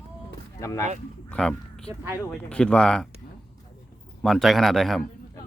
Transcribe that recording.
น้ำหนัก ครับ คิดว่า มั่นใจขนาดใดครับ